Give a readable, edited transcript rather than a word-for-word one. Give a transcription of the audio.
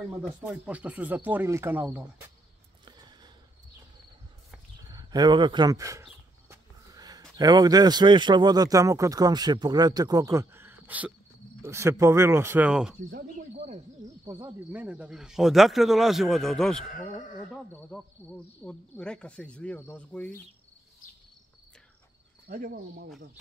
Ima da stoji, pošto su zatvorili kanal dole. Evo ga krompir. Evo gde je sve išla voda tamo kod komšije. Pogledajte koliko se povilo sve ovo. Izađemo i gore, pozadi mene da vidiš. Odakle dolazi voda? Odozgo? Odavde, od reka se izlije odozgo i... Ajde ovamo malo da...